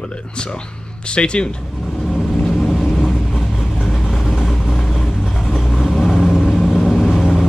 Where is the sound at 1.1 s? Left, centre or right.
Left.